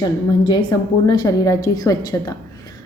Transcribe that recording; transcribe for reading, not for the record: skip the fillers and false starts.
म्हणजे संपूर्ण शरीराची स्वच्छता.